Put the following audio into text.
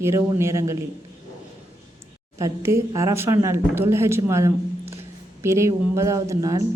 இரவு நேரங்களில். 10. அரஃபா நாள். துல்ஹஜ் மாதம் பிறை 9வது நாள்.